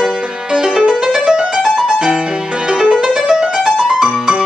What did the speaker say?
(no speech)